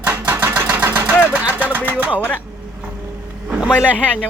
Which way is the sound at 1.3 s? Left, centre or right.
Right.